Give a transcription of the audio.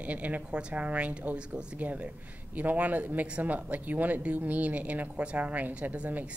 And interquartile range always goes together. You don't want to mix them up. Like, you want to do mean and interquartile range. That doesn't make